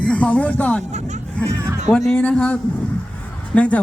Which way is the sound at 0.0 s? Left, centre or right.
Left.